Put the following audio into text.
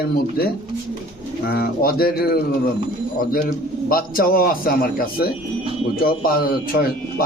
মধ্যে ওদের ওদের বাচ্চাও আছে আমার কাছে, ওইটাও 5-6।